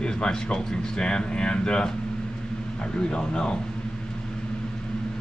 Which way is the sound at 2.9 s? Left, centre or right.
Left.